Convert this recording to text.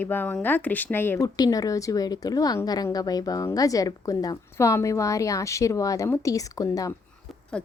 వైభవంగా కృష్ణయ్య పుట్టినరోజు వేడుకలు అంగరంగ వైభవంగా జరుపుకుందాం. స్వామివారి ఆశీర్వాదము తీసుకుందాం.